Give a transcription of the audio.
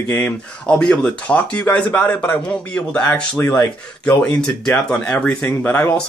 Game. I'll be able to talk to you guys about it, but I won't be able to actually like go into depth on everything. But I also